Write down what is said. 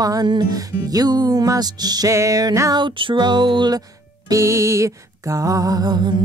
You must share now, troll, be gone.